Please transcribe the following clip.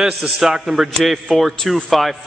This is stock number J4254.